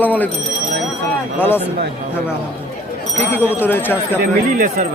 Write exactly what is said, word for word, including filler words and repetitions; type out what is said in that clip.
আসসালামু আলাইকুম, ভালো আছেন? হ্যাঁ ভাই, আলহামদুলিল্লাহ। কি কি কবুতর রয়েছে আজকে আপনার? মিলি লেসার।